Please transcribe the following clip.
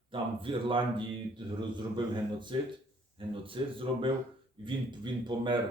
Там в Ірландії зробив геноцид зробив. Він помер.